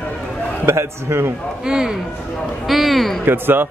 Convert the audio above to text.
That zoom. Good stuff.